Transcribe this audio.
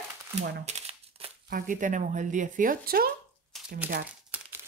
Bueno, aquí tenemos el 18, que mirar.